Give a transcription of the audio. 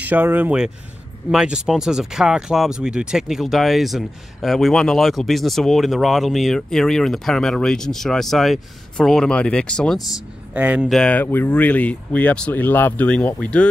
Showroom. We're major sponsors of car clubs. We do technical days, and we won the local business award in the Rydalmere area, in the Parramatta region, should I say, for automotive excellence. And we absolutely love doing what we do.